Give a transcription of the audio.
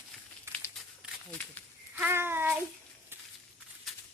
Hi.